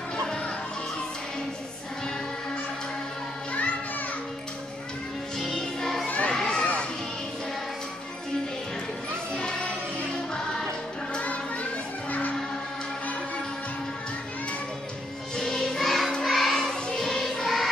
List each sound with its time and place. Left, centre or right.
5.4 s music: centre
6.0 s crowd: left
6.3 s children playing: centre
9.3 s music: centre
11.1 s music: left
15.3 s music: centre